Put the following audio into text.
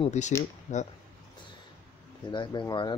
Một tí xíu đó. Thì đây bên ngoài nó.